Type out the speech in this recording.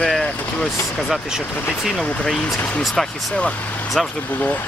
Хотілося сказати, що традиційно в українських містах і селах завжди було